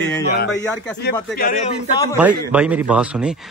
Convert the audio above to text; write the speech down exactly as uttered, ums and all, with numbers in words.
भाई यार, कैसी बातें कर रहे हैं? अभी इनका भाई, भाई, मेरी बात सुने।